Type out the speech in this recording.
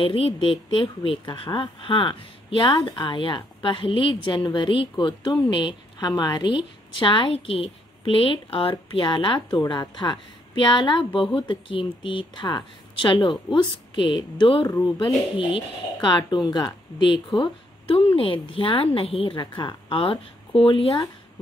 Diary देखते हुए कहा, हाँ याद आया, 1 जनवरी को तुमने हमारी चाय की प्लेट और प्याला तोड़ा था। प्याला बहुत कीमती था। चलो उसके 2 रूबल ही काटूंगा। देखो तुमने ध्यान नहीं रखा। और कोलिया।